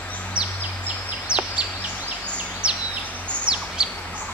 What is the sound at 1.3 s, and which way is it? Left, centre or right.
Bird, right.